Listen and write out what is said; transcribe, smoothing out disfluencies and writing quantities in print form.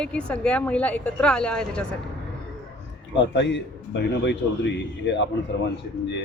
की सगळ्या महिला एकत्र आल्या आहेत त्याच्यासाठी. ताई, बहिणाबाई चौधरी हे आपण सर्वांचे म्हणजे.